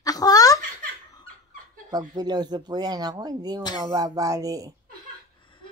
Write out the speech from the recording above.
Ako? Pag pilosopo yan, ako hindi mo mababali.